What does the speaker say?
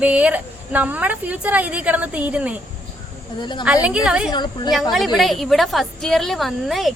വേറെ നമ്മുടെ ഫ്യൂച്ചർ ഇതിൽ കിടന്ന് തീരുന്നേ. അല്ലെങ്കിൽ അവർ ഞങ്ങളിവിടെ ഫസ്റ്റ് ഇയറിൽ വന്ന്.